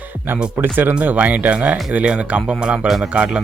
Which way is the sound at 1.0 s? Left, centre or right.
Right.